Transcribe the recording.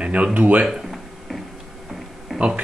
Ne ho due. Ok.